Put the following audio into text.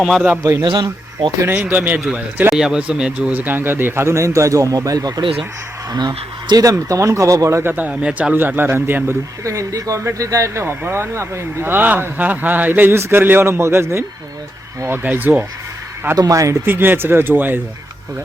અમારે તો આ ભાઈને છે ને ઓકે નહીં તો મેચ જોવાય છે. ચલા, આ બસ તો મેચ જોવો છે, કારણ કે દેખાતું નહીં તો જો મોબાઈલ પકડ્યો છે અને જે તમને ખબર પડે કે મેચ ચાલુ છે, આટલા રન થયા ને બધું. એ તો હિન્દી કોમેન્ટ્રી થાય એટલે હોભળવાનું આપણે હિન્દી તો. હા, એટલે યુઝ કરી લેવાનો મગજ નહીં. ઓ ગાઈ, જો આ તો માઇન્ડથી જ મેચ જોવાય છે.